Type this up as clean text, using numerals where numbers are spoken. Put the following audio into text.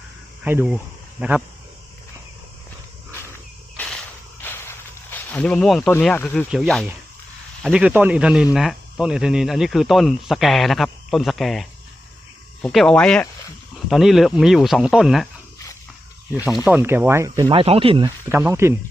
ให้ดูนะครับ อันนี้มะม่วงต้นนี้ก็คือเขียวใหญ่ อันนี้คือต้นอินทนินนะฮะต้นอินทนิน อันนี้คือต้นสแกนะครับ ต้นสแก ผมเก็บเอาไว้ฮะ ตอนนี้เหลือมีอยู่สองต้นนะ อยู่สองต้นเก็บไว้เป็นไม้ท้องถิ่นนะประจำท้องถิ่น